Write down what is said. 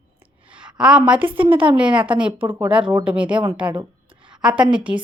ఆ మతి స్థిమితం లేని అతను ఎప్పుడు కూడా రోడ్డు మీదే ఉంటాడు. అతన్ని